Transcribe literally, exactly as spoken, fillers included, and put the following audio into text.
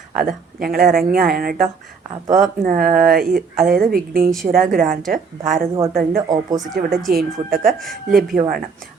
അത് ഞങ്ങൾ ഇറങ്ങിയാണ് കേട്ടോ. അപ്പോൾ അതായത് വിഘ്നേശ്വര ഗ്രാൻഡ് ഭാരത് ഹോട്ടലിന്റെ ഓപ്പോസിറ്റ് ഇവിടെ ജെയിൻ ഫുഡൊക്കെ ലഭ്യമാണ്.